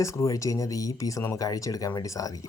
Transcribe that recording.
Screw അഴിച്ച് കഴിഞ്ഞാൽ ഈ പീസ് നമുക്ക് അഴിച്ചെടുക്കാൻ വേണ്ടി സാധിക്കും.